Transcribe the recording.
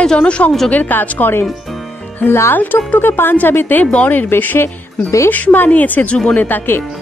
জনসংযোগের কাজ করেন। লাল টুকটুকে পাঞ্জাবিতে বরের বেশে বেশ মানিয়েছে যুবনেতাকে।